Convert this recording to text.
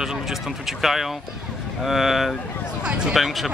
Że ludzie stąd uciekają. Tutaj muszę